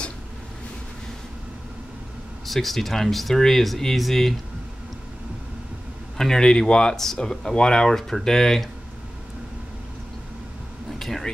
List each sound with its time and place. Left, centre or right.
2.4 s speech: centre
6.1 s speech: centre
11.0 s a sound: centre